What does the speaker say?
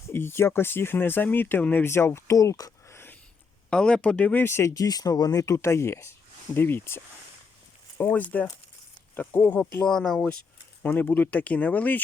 Якось їх не замітив, не взяв в толк. Але подивився, і дійсно вони тут є. Дивіться. Ось де такого плана ось. Вони будуть такі невеличкі.